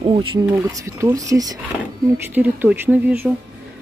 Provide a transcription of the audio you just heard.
Очень много цветов здесь. Ну, 4 точно вижу.